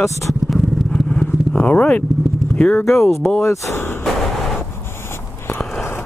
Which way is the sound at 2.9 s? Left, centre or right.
Left.